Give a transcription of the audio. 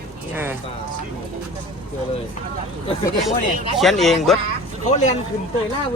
เออ เขียนเองเบิด เขาเรียนขึ้นเตยล่า